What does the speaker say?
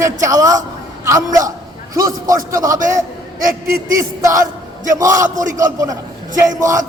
চাওয়া, আমরা সুস্পষ্টভাবে একটি তিস্তার যে মহাপরিকল্পনা, সেই মহা